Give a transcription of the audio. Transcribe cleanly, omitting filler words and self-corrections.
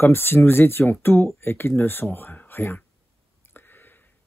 Comme si nous étions tout et qu'ils ne sont rien.